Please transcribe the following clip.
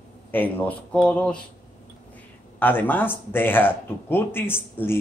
en los codos. Además, deja tu cutis